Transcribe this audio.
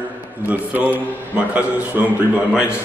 The film, my cousin's film, Three Blind Mice.